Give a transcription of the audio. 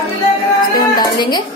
इस पर हम डाल लेंगे।